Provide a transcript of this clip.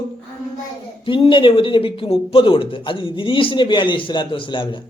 പിന്നെ ഒരു നബിക്ക് 30 കൊടുത്ത്, അത് ഇദ്രീസ് നബി അലൈഹി സ്വലാത്തു വസ്സലാമിന്.